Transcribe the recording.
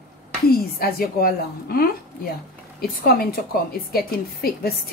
peas as you go along. Yeah, it's coming to come. It's getting thick. The